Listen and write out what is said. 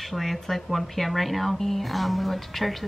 Actually, it's like 1 p.m. right now. We went to church.